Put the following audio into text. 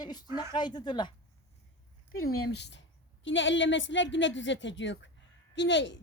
Üstüne kaydıdılar. Bilmiyorum işte. Yine ellemesiler yine düzeltecek. Yine.